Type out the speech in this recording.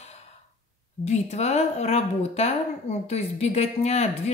Битва, работа, то есть беготня, движение.